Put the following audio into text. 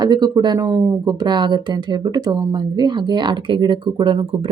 ಅದಕ್ಕೂ ಕೂಡ ಗೊಬ್ಬರ ಆಗುತ್ತೆ ಅಂತ ಹೇಳ್ಬಿಟ್ಟು ತೊಗೊಂಬಂದ್ವಿ. ಹಾಗೆ ಅಡಿಕೆ ಗಿಡಕ್ಕೂ ಕೂಡ ಗೊಬ್ಬರ.